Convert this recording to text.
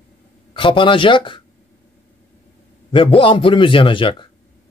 Kapanacak ve bu ampulümüz yanacak.